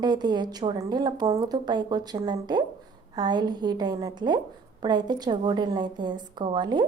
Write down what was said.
అయితే చూడండి, ఇలా పొంగుతూ పైకి వచ్చిందంటే ఆయిల్ హీట్ అయినట్లే. ఇప్పుడైతే చెగోడీలను అయితే వేసుకోవాలి.